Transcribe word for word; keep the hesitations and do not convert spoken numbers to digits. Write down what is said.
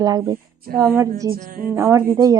লাগবে। তো আমার আমার দিদা।